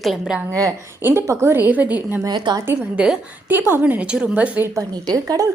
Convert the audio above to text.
கிளம்புறாங்க. இந்த பக்கம் ரேவதி நம்ம கார்த்தி வந்து தீபாவை நினச்சி ரொம்ப ஃபீல் பண்ணிட்டு கடவுள்.